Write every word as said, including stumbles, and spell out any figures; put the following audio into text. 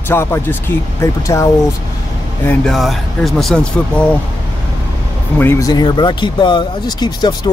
Top, I just keep paper towels, and uh, here's my son's football from when he was in here. But I keep, uh, I just keep stuff stored.